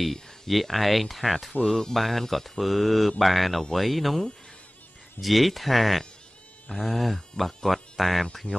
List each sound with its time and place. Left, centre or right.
0.0 s speech: centre
1.7 s speech: centre
5.2 s speech: centre
8.5 s speech: left